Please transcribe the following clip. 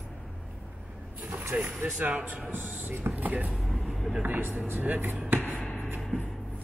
Take this out, let's see if we can get rid of these things here.